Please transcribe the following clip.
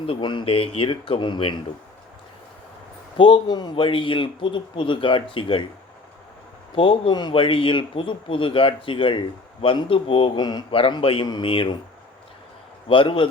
கொண்டே இருக்கவும் வேண்டும். போகும் வழியில் புது புது காட்சிகள், போகும் வழியில் புது புது காட்சிகள் வந்து போகும் வரம்பையும் மீறும். வருவது.